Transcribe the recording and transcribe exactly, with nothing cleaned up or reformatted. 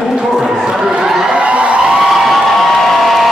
Chorus.